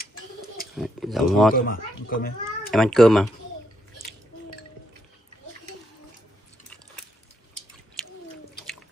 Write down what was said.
Rau ngót. Cơm à? Ăn cơm em. Em ăn cơm mà.